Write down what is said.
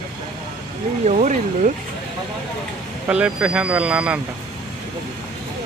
ఎవరు ఇల్లు? పల్లవి ప్రశాంత్ వాళ్ళ నాన్న అంట.